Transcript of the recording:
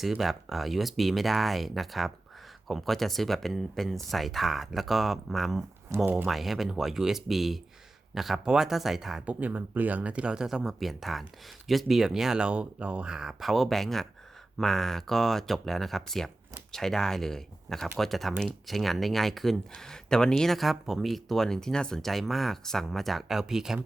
ซื้อแบบUSB ไม่ได้นะครับ ผมก็จะซื้อแบบเป็นใส่ถ่านแล้วก็มาโมใหม่ให้เป็นหัว USB นะครับ เพราะว่าถ้าใส่ถ่านปุ๊บเนี่ยมันเปลืองนะที่เราจะต้องมาเปลี่ยนถ่าน USB แบบนี้เราหา power bank อ่ะ มาก็จบแล้วนะครับ เสียบใช้ได้เลยนะครับ ก็จะทำให้ใช้งานได้ง่ายขึ้น แต่วันนี้นะครับผมมีอีกตัวหนึ่งที่น่าสนใจมากสั่งมาจาก LP Camp.